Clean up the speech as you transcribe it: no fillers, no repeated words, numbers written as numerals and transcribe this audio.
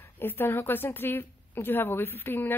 इस तरह क्वेश्चन 3 जो है वो भी 15 मिनट।